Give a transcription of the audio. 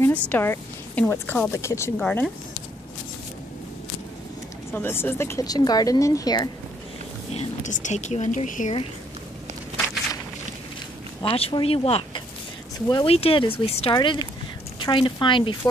Going to start in what's called the kitchen garden. So this is the kitchen garden in here, and I'll just take you under here. Watch where you walk. So what we did is we started trying to find before.